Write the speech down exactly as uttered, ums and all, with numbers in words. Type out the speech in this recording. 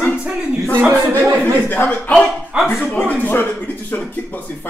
I'm telling you, I'm You say, wait, wait, wait, wait. They haven't. I'm We need to show the, we need to show the kickboxing fight.